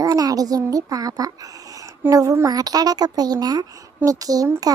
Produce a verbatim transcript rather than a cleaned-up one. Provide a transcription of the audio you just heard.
అని అడిగింది పాప. నువ్వు మాట్లాడకపోయినా నీకేం.